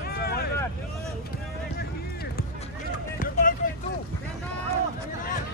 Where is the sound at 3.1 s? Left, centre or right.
Left.